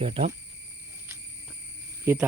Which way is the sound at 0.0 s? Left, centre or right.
Right.